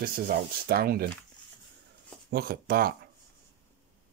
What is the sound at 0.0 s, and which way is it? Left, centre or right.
Speech, right.